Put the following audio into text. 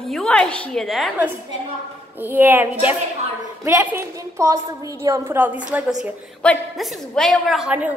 You are here. That was yeah. We definitely didn't pause the video and put all these Legos here. But this is way over 100.